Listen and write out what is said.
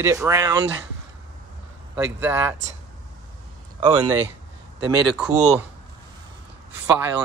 Get it round like that. Oh, and they made a cool file.